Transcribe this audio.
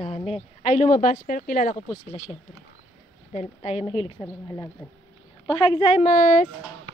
Dami. Ay, lumabas, pero kilala ko po sila syempre. Dahil tayo mahilig sa mga halaman. Ohayou gozaimasu!